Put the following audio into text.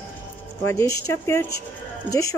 25, 10.